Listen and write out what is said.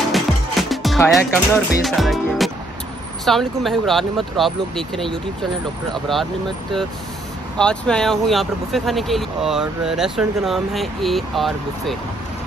खाया कम है और बेस ज़्यादा किया। अस्सलाम वालेकुम, मैं हूं अबरार नेमत और आप लोग देख रहे हैं YouTube channel doctor Abrar Nemat. आज मैं आया हूं यहाँ पर बुफे खाने के लिए और रेस्टोरेंट का नाम है AR buffet.